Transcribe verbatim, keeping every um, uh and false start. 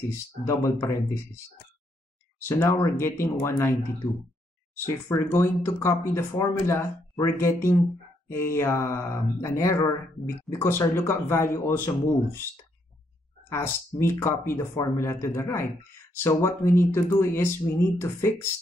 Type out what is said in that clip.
Double parenthesis. So now we're getting one ninety-two. So if we're going to copy the formula, we're getting a, uh, an error because our lookup value also moves as we copy the formula to the right. So what we need to do is we need to fix